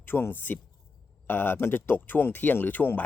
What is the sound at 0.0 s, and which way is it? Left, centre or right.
Speech, left.